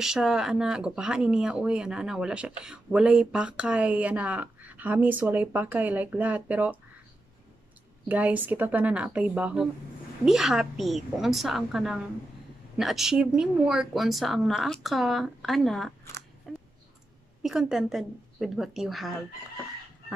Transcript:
Siya ana, gwapahan ni niya oy, ana ana, wala siya, walay pakay ana, hamis walay pakay, like that. Pero guys, kita tanan naa tay baho. Be happy kung unsa ang kanang na-achieve nimo or kung unsa ang naa ka ana. Be contented with what you have.